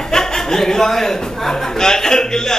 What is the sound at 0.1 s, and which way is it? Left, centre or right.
A man's voice, centre.